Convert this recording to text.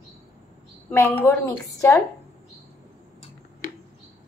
ম্যাঙ্গোর mixture.